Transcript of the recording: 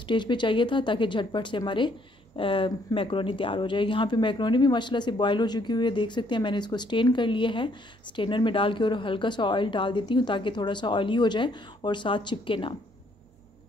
Stage पे चाहिए था ताकि झटपट से हमारे मैक्रोनी तैयार हो जाए। यहाँ पे मैक्रोनी भी माशाल्लाह से बॉयल हो चुकी हुई है, देख सकते हैं। मैंने इसको स्टेन कर लिया है, स्टेनर में डाल के और हल्का सा ऑयल डाल देती हूँ ताकि थोड़ा सा ऑयली हो जाए और साथ चिपके ना।